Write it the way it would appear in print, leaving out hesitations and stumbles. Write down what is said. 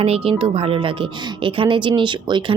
কিন্তু ভালো লাগে। এখানে জিনিস ওইখানে।